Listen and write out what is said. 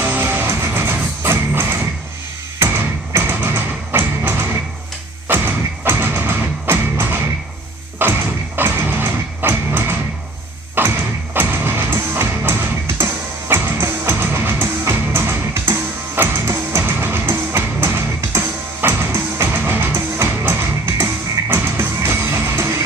(no speech)